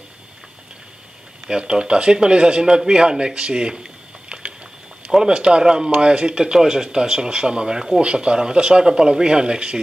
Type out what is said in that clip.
Ja sitten mä lisäsin noita vihanneksia 300 grammaa ja sitten toisesta taisi olla sama verran 600 grammaa. Tässä on aika paljon vihanneksia.